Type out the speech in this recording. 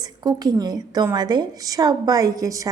কুকিংয়ে তোমাদের সবাইকে।